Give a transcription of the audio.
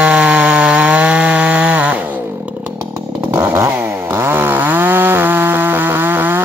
(no speech)